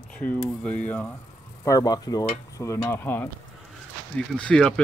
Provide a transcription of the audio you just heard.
to the firebox door so they're not hot. You can see up